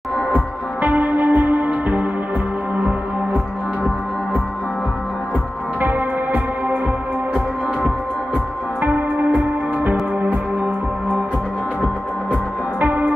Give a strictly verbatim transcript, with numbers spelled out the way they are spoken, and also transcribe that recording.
(no speech)